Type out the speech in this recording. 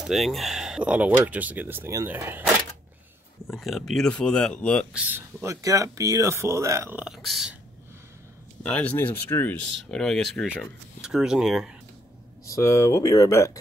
Thing. A lot of work just to get this thing in there. Look how beautiful that looks. Look how beautiful that looks. Now I just need some screws. Where do I get screws from? Screws in here. So we'll be right back.